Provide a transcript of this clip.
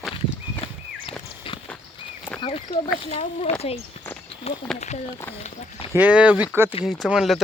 सोबत लावमुळंच आहे. हे विकत घ्यायचं म्हणलं तर.